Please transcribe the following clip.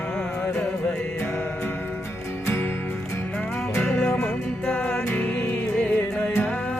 మారవయ్యా, నా బలమంతా నీవేనయా.